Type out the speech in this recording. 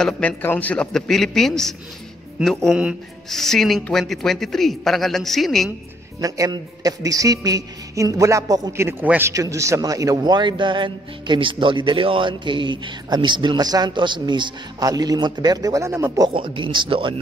Development Council of the Philippines noong Sining 2023. Parangal ng Sining ng MFDCP, wala po akong kini-question doon sa mga inawardan, kay Miss Dolly De Leon, kay Miss Vilma Santos, Miss Lily Monteverde, wala naman po akong against doon.